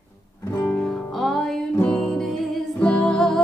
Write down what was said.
All you need is love.